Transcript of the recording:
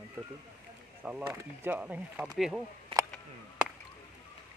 Tu salah pijak ni habis tu.